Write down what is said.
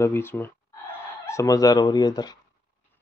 बीच में समझदार हो रही है इधर।